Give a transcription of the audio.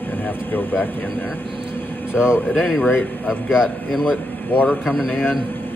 And have to go back in there. So at any rate, I've got inlet water coming in.